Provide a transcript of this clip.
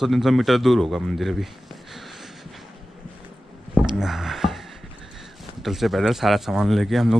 200-300 metre दूर होगा मंदिर अभी। होटल से पैदल सारा सामान लेके हम लोग।